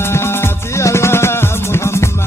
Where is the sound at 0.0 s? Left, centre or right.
Left.